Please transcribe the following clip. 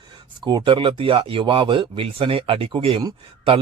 സ്കൂട്ടറിലെത്തിയ യുവാവ് വിൽസനെ അടിക്കുകയും